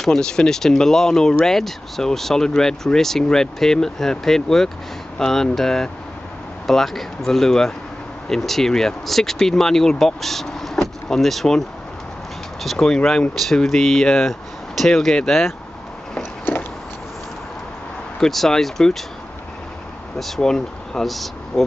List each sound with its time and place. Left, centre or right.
0.0 s speech: centre
12.6 s speech: centre
16.2 s a sound: left
18.2 s speech: centre
20.2 s speech: centre